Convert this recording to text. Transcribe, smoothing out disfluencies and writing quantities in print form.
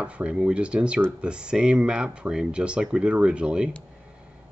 Frame, and we just insert the same map frame just like we did originally.